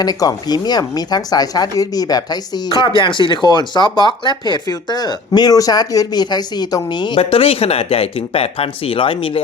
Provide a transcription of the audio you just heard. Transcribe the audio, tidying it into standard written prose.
ในกล่องพรีเมียมมีทั้งสายชาร์จ USB แบบ Type C ครอบยางซิลิโคน softbox และ plate filter มีรูชาร์จ USB Type C ตรงนี้ แบตเตอรี่ขนาดใหญ่ถึง 8,400 มิลลิ